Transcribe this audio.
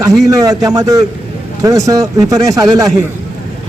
काही त्यामध्ये थोडंसं विपर्यास आलेलं आहे.